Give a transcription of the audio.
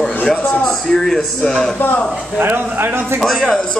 We got some serious. I don't think. Oh yeah. So.